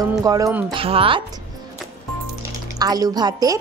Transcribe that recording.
গরম ভাত, আলু ভাতে।